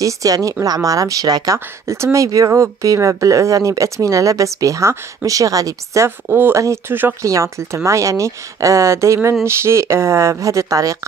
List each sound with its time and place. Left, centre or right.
0.0 s speech: right
6.0 s speech: right
7.2 s speech: right